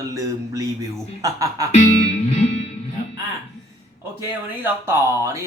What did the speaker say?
ลืมรีวิว ครับอ่ะ โอเค วันนี้เราต่อนี่